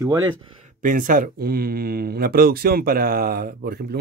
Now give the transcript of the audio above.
Iguales, pensar una producción para, por ejemplo,